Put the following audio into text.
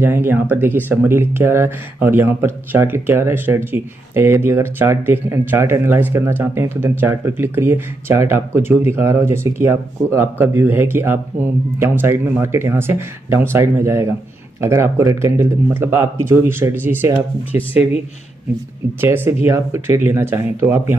जाएंगे। यहाँ पर देखिए समरी लिख के आ रहा है और यहाँ पर चार्ट लिख के आ रहा है, स्ट्रेटजी। यदि अगर चार्ट एनालाइज करना चाहते हैं तो then chart पर क्लिक करिए। चार्ट आपको जो भी दिखा रहा हो, जैसे कि आपको आपका व्यू है कि आप डाउन साइड में मार्केट यहाँ से डाउन साइड में जाएगा। अगर आपको रेड कैंडल, मतलब आपकी जो भी स्ट्रेटजी से आप जिससे भी जैसे भी आप ट्रेड लेना चाहें तो आप यहाँ।